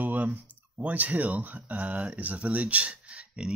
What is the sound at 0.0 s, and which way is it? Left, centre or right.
Speech, right.